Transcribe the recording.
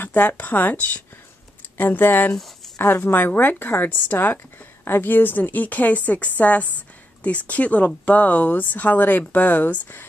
That punch. And then out of my red cardstock, I've used an EK Success, these cute little bows, holiday bows.